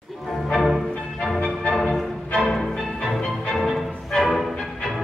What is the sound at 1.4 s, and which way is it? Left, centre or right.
Music, left.